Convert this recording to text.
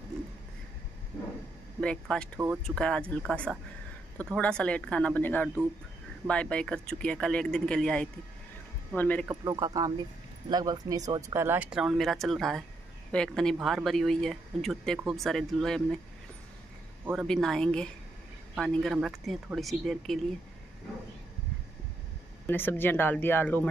Breakfast हो चुका है आज हल्का सा, तो थोड़ा सा लेट खाना बनेगा। और धूप बाय बाय कर चुकी है, कल एक दिन के लिए आई थी। और मेरे कपड़ों का काम भी लगभग फिनिश हो चुका है, लास्ट राउंड मेरा चल रहा है। तो एक तनी बाहर भरी हुई है, जूते खूब सारे धुले हमने। और अभी नहाएंगे, पानी गर्म रखते हैं थोड़ी सी देर के लिए। हमने सब्जियां डाल दिया, आलू।